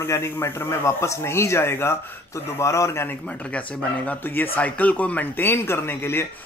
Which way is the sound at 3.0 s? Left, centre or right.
Centre.